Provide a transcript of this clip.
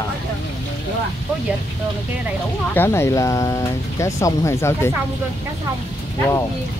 Có vịt rồi này kia đầy đủ hết. Cá này là cá sông hay sao chị? Cá sông cơ, cá sông. Cá Wow.